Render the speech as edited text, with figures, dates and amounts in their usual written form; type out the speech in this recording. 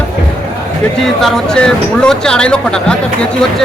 KG তার হচ্ছে মূল্য হচ্ছে 2.5 লক্ষ টাকা, তার কেজি হচ্ছে।